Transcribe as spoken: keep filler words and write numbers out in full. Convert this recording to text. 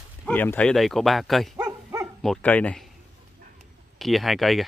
Thì em thấy ở đây có ba cây. Một cây này, kia hai cây kìa.